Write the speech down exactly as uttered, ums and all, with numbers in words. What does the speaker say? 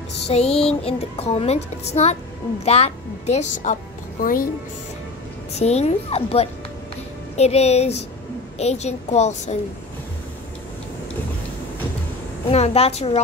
Saying in the comments, it's not that disappointing, but it is Agent Coulson. No, that's wrong.